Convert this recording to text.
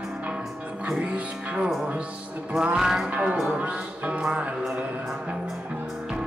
Crisscross the blind horse to my love.